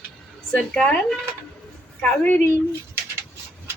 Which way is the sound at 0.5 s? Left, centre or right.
Centre.